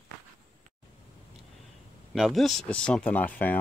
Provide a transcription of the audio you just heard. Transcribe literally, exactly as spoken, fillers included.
Now this is something I found.